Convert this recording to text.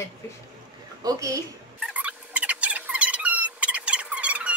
Okay.